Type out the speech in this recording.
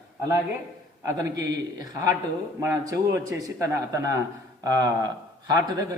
అలాగే అతనికి హార్ట్, మన చెవు వచ్చేసి తన హార్ట్ దగ్గర.